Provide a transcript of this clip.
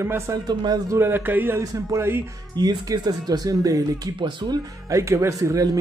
Más alto, más dura la caída, dicen por ahí. Y es que esta situación del equipo azul, hay que ver si realmente